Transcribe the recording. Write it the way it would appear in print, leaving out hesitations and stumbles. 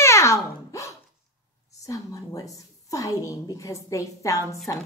Sound. Someone was fighting because they found some.